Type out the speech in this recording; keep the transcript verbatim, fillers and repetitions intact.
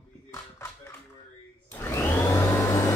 Be here February.